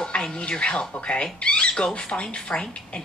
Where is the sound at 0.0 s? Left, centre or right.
Left.